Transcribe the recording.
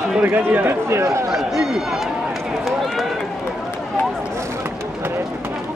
これガチや。